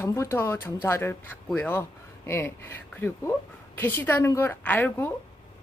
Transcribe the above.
전부터 점사를 받고요. 예. 그리고 계시다는 걸 알고.